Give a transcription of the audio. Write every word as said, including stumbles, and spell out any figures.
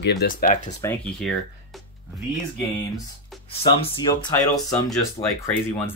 Give this back to Spanky here. These games, some sealed titles, some just like crazy ones.